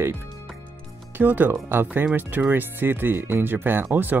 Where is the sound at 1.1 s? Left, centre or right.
Right.